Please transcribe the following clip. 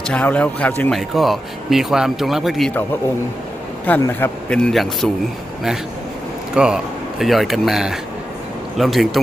เช้าแล้วชาวเชียงใหม่ก็มีความจงรักภักดีต่อพระองค์ท่านนะครับ เป็นอย่างสูงนะ ก็ทยอยกันมา รวมถึงตรง